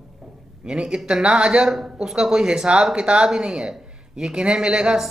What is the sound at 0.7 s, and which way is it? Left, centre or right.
Speech, right.